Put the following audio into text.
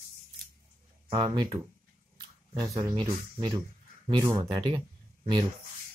Me too, sorry मीरू, मीरू, मीरू मत है, ठीक है, मीरू।